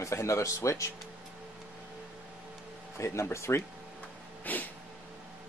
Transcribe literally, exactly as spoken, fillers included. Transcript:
If I hit another switch, if I hit number three,